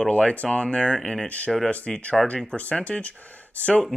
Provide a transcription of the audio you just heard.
Little lights on there, and it showed us the charging percentage. So